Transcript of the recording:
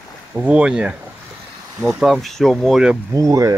Воне. Но там все море бурое.